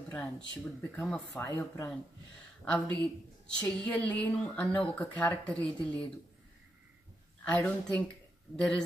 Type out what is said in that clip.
Brand. She would become a firebrand. ఆవిడ చెయ్యలేను అన్న ఒక క్యారెక్టర్ ఏది లేదు. I don't think there is.